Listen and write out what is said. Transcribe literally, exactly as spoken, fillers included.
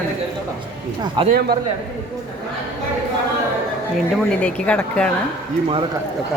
അത് ഞാൻ പറഞ്ഞില്ല. വീണ്ടും ഉള്ളിലേക്ക് കടക്കുകയാണ്. ഈ മാല.